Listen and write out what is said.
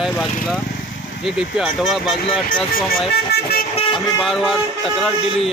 आहे बाजूला, ही DP हटवा, बाजूला ट्रान्सफॉर्म आहे. आम्ही वारंवार तक्रार केली.